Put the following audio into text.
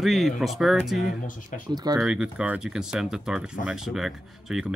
3 Prosperity. Good card. Very good card. You can send the target from extra deck, so you can